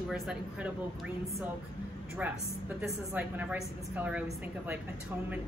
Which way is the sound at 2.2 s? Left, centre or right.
Centre.